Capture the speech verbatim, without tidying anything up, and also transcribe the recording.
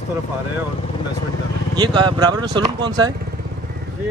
तरफ आ रहे हैं और इन्वेस्टमेंट कर रहे हैं। ये बराबर में सलून कौन सा है? ये।